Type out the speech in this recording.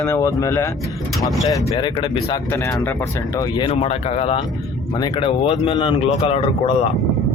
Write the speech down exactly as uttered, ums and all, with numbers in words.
ಹೋದ್ಮೇಲೆ ಮತ್ತೆ ಬೇರೆ ಕಡೆ ಬಿಸಾಕ್ತಾನೆ ಹಂಡ್ರೆಡ್ ಪರ್ಸೆಂಟು. ಏನು ಮಾಡೋಕ್ಕಾಗಲ್ಲ. ಮನೆ ಕಡೆ ಹೋದ್ಮೇಲೆ ನನಗೆ ಲೋಕಲ್ ಆರ್ಡ್ರ್ ಕೊಡಲ್ಲ.